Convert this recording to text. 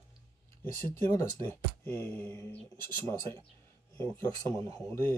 設定はですね、しません。お客様の方で。